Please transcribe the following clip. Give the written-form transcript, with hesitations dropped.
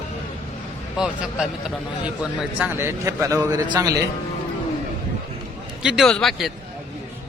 पाहू शकता मित्रांनो, ही पण म्हैस चांगले आहे, ठेप्याला वगैरे चांगले. किती दिवस बाकी आहेत?